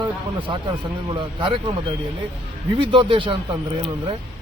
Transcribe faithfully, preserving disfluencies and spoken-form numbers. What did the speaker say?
ಉತ್ಪನ್ನ ಸಹಕಾರ ಸಂಘಗಳ ಕಾರ್ಯಕ್ರಮದ ಅಡಿಯಲ್ಲಿ ವಿವಿಧೋದ್ದೇಶ ಅಂತಂದ್ರೆ ಏನು ಅಂದ್ರೆ.